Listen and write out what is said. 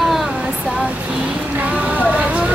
सकिन।